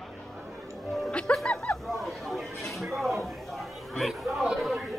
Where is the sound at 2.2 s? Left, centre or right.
Centre.